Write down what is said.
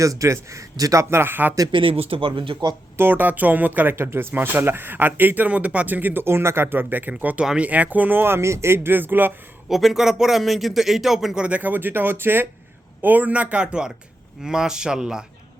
Dress, যেটা আপনারা হাতে পেলেই বুঝতে পারবেন যে কতটা চমৎকার একটা ড্রেস, মাশাআল্লাহ। আর এইটার মধ্যে পাচ্ছেন কিন্তু ওড়না কাটওয়ার্ক, দেখেন কত। আমি এখনও এই ড্রেসগুলো ওপেন করার পরে আমি কিন্তু এইটা ওপেন করে দেখাবো, যেটা হচ্ছে ওড়না কাটওয়ার্ক, মাশাআল্লাহ।